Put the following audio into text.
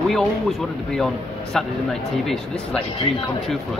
We always wanted to be on Saturday Night TV, so this is like a dream come true for us.